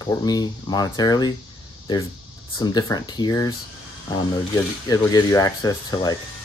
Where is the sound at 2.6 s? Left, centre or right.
Centre.